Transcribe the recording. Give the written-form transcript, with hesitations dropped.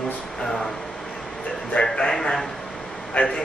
Most that time, and I think.